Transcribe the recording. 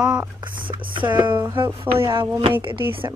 Box, so hopefully I will make a decent